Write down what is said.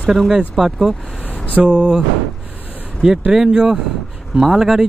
करूँगा इस पार्ट को। सो ये ट्रेन जो मालगाड़ी।